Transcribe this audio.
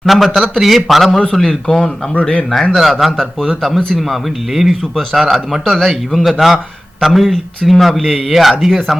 நம்ம தளத்திலேயே பல முறை சொல்லியிருக்கோம், நம்மளுடைய நயன்தாரா தான் தற்போது தமிழ் சினிமாவின் lady super star. அது மட்டும் இல்லை, இவங்க தான் தமிழ் சினிமாவிலேயே அதிக